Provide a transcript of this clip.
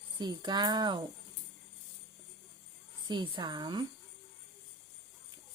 49 43